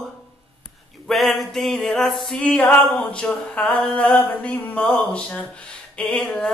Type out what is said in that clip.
You're everything that I see. I want your high love and emotion in love.